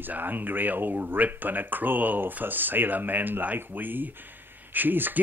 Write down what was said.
She's a hungry old rip and a cruel for sailor men like we. She's